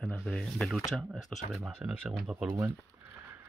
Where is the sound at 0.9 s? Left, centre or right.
Centre.